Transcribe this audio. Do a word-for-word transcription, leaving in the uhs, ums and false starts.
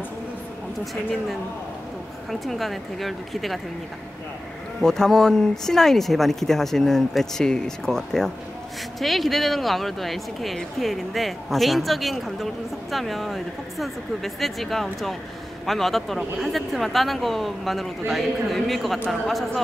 엄청 재밌는 또 강팀 간의 대결도 기대가 됩니다. 뭐 담원 씨나인이 제일 많이 기대하시는 매치이실 것 같아요. 제일 기대되는 건 아무래도 엘씨케이, 엘피엘인데 맞아. 개인적인 감정을 좀 섞자면 이제 퍽즈 선수 그 메시지가 엄청 마음에 와닿더라고요. 한 세트만 따는 것만으로도 나에게 큰 의미일 것 같다라고 하셔서.